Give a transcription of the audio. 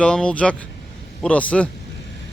Alan olacak. Burası.